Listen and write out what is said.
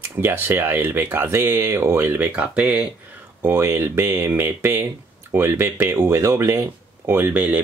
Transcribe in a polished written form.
Ya sea el BKD o el BKP o el BMP o el BPW o el BLB.